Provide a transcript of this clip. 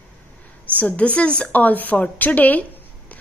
So this is all for today.